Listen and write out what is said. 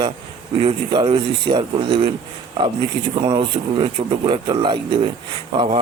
ভিডিওটিকে আরও বেশি শেয়ার করে দেবেন। আপনি কিছু কামনা অবশ্যই করবেন, ছোটো করে একটা লাইক দেবেন।